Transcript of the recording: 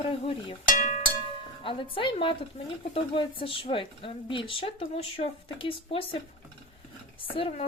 Перегорів. Але цей метод мені подобається більше, тому що в такий спосіб сир у нас